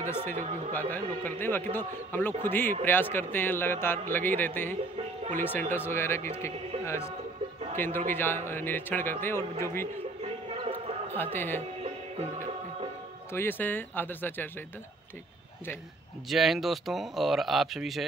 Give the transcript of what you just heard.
मदद से जो भी हो पाता है लोग करते हैं। बाकी तो हम लोग खुद ही प्रयास करते हैं, लगातार लगे ही रहते हैं, पोलिंग सेंटर्स वगैरह के केंद्रों की निरीक्षण करते हैं और जो भी आते हैं उनके करते हैं। तो ये से आदर्श आचार संहिता। ठीक, जय हिंद। जय हिंद दोस्तों, और आप सभी से।